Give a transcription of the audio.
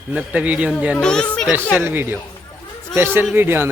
ഇന്നത്തെ വീഡിയോ എന്ന് പറഞ്ഞാൽ ഒരു സ്പെഷ്യൽ വീഡിയോ ആണ്.